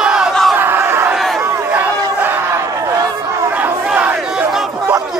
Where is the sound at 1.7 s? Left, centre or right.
Right.